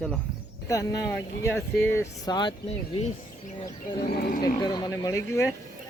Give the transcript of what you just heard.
ચલો, અત્યારના વાગી ગયા છે 7:20 ને અત્યારે અમારું ટ્રેક્ટર મને મળી ગયું છે.